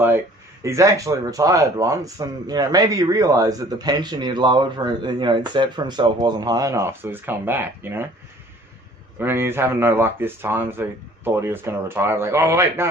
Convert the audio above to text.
Like, he's actually retired once, and, you know, maybe he realised that the pension he'd lowered for, you know, set for himself wasn't high enough, so he's come back, you know? I mean, he's having no luck this time, so he thought he was going to retire. Like, oh, wait, no,